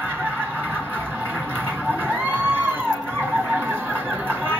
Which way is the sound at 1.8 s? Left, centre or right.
Right.